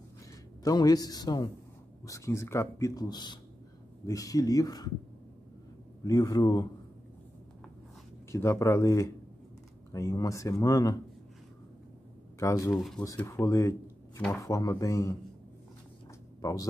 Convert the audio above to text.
Então esses são os 15 capítulos deste livro. Livro que dá para ler em uma semana, caso você for ler de uma forma bem pausada.